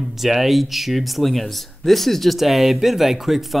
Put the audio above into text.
Day, Tube Slingers. This is just a bit of a quick fun.